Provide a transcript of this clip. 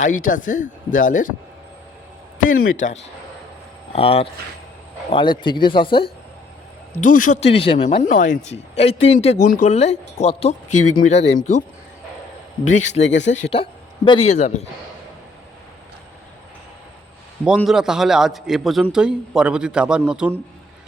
Height আছে দেওয়ালের 3 metre, আর ওয়ালের থিকনেস আছে 230 mm, মানে 9 ইঞ্চি। এই তিনটে গুণ করলে কত cubic metre M cube bricks লেগেছে সেটা বেরিয়ে যাবে। বন্ধুরা, তাহলে আজ এ পর্যন্তই। পরবর্তীতে আবার নতুন।